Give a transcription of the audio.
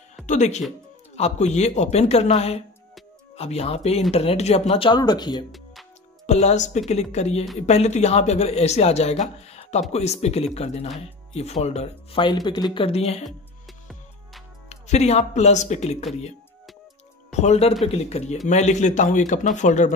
तो देखिए आपको ये ओपन करना है। अब यहाँ पे इंटरनेट जो अपना चालू रखिए, प्लस पे क्लिक करिए। पहले तो यहाँ पे अगर ऐसे आ जाएगा तो आपको इस पे क्लिक कर देना है, ये फोल्डर फाइल पे क्लिक कर दिए हैं। फिर यहाँ प्लस पे क्लिक करिए, फोल्डर पे क्लिक करिए। मैं लिख लेता हूँ एक अपना फोल्डर।